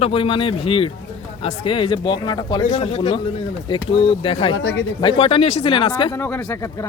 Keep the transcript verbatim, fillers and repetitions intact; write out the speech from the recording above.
পরিমাণে ভিড় আজকে। এই যে বকনাটা কোয়ালিটি সম্পূর্ণ একটু দেখাই। ভাই, কয়টা নিয়ে এসেছিলেন আজকে? ওখানে সাক্ষাৎকার।